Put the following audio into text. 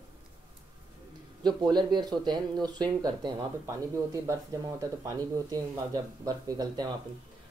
जो polar bears होते हैं वो स्विम करते हैं, वहाँ पे पानी भी होती है, बर्फ़ जमा होता है तो पानी भी होती है, वहाँ जब बर्फ़ पिघलते हैं वहाँ पे।